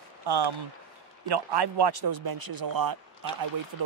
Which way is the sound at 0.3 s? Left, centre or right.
Right.